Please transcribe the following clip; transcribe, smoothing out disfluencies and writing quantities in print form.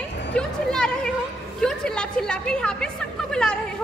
क्यों चिल्ला रहे हो? क्यों चिल्ला चिल्ला के यहाँ पे सबको बुला रहे हो?